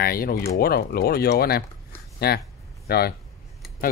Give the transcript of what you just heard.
Với đồ dũa đồ lũa đồ vô anh em nha. Rồi.